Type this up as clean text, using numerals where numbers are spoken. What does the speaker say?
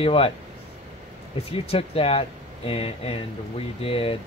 You what, if you took that and we did